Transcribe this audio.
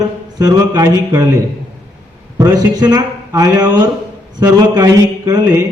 सर्व काही कळले. प्रशिक्षणात आल्यावर सर्व काही कळले.